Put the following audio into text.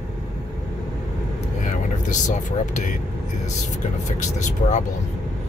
Yeah, I wonder if this software update is going to fix this problem.